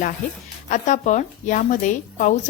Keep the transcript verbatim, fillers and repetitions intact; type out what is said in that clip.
आहे. आता आपण यामध्ये पाव.